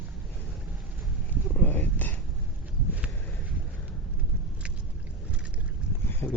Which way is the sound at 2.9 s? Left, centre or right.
Right.